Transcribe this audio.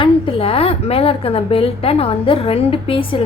பேண்ட்டில் மேலே இருக்க அந்த பெல்ட்டை நான் வந்து 2 பீஸ்.